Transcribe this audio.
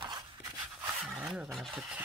And then we're going to put